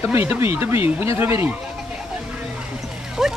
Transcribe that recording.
Tepi, tepi, tepi. Punya strawberry.